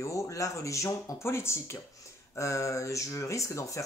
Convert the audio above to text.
La religion en politique. Je risque d'en faire.